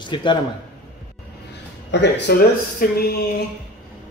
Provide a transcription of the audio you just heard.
Just keep that in mind. Okay, so this to me